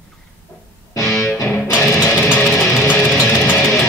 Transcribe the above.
(no speech)